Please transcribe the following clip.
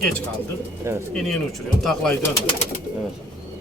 Geç kaldı. Evet. Yeni yeni uçuruyorum. Taklayı döndü. Evet.